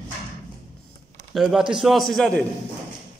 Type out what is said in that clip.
Növbəti sual sizədir.